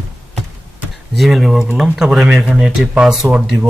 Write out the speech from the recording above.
Gmail ব্যবহার করলাম। তারপরে আমি এখানে একটি পাসওয়ার্ড দিব।